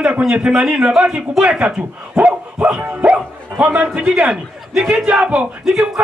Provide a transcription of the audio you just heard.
Kwenye 80 unabaki kubweka tu. Hu, hu, hu. Kwa mantiki gani? Nikija hapo.